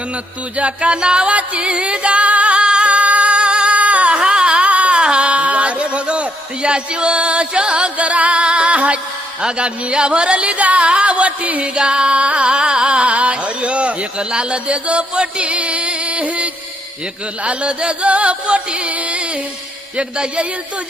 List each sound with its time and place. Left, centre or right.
0.5 s music: right
9.4 s speech: right
12.5 s speech: right
17.4 s music: right
20.0 s speech: right